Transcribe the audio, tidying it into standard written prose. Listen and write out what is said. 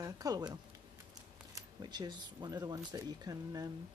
Colour Wheel, which is one of the ones that you can